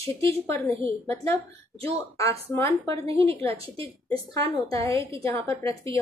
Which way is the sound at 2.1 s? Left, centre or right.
Centre.